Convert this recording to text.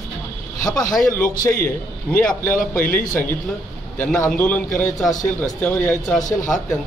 हा लोकशाही आहे. मी आपल्याला पहिलेही सांगितलं, त्यांना आंदोलन करायचं असेल, रस्त्यावर यायचं असेल, हा त्यांचा.